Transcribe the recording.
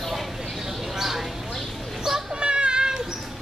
Guck mal.